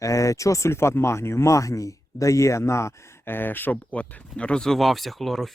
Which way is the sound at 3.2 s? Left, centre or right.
Left.